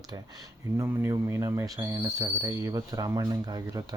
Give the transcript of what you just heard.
ಇನ್ನೊಮ್ಮೆ ನೀವು ಮೀನಮೇಷ ಎಣಿಸಿದ್ರೆ ಇವತ್ತು ರಾಮಣ್ಣಂಗೆ ಆಗಿರೋ ಥರ.